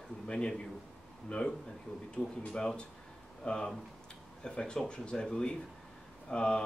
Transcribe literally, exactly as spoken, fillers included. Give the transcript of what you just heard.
Who many of you know, and he'll be talking about um, F X options, I believe. Uh,